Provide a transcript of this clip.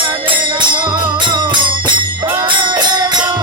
Hare Ram.